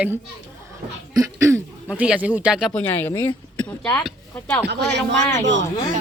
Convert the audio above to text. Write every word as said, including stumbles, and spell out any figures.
บางทีอาจสิฮู้จักกับพ่อใหญ่ก็มี รู้จักเขาเจ้าเคยลงมาอยู่